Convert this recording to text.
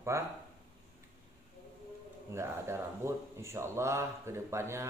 Apa? Nggak ada rambut. Insya Allah kedepannya.